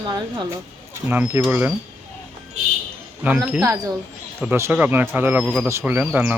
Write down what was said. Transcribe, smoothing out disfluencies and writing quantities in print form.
মানুষ ভালো। নাম কি বললেন? নাম কি? কাজল। তো দর্শক, আপনারা কাজল আপুর কথা শুনলেন, তার নাম।